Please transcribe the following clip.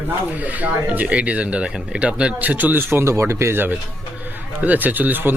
এই যে এই ডিজাইনটা দেখেন, এটা আপনার 46 পর্যন্ত বডি পেয়ে যাবেন, ঠিক আছে? 46 পর্যন্ত।